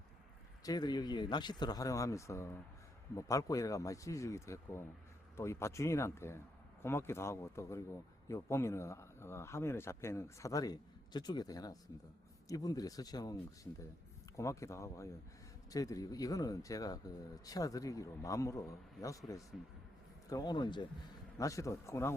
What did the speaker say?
저희들이 여기 낚시터를 활용하면서 뭐 밟고 이래가 많이 찢어지기도 했고, 또 이 밭주인한테 고맙기도 하고, 또 그리고 이 보면은 화면에 잡혀있는 사다리 저쪽에도 해놨습니다. 이분들이 설치해 놓은 것인데 고맙기도 하고 하여 저희들이 이거는 제가 그 치워드리기로 마음으로 약속을 했습니다. 그럼 오늘 이제 날씨도 푸근하고.